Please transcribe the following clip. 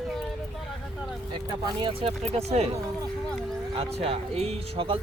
একটা পানি আছে আপনার কাছে? আচ্ছা, এই সকাল।